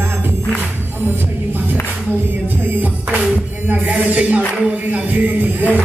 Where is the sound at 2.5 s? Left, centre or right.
Right.